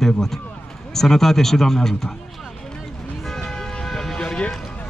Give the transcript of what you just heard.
De vot. Sănătate și Doamne ajută!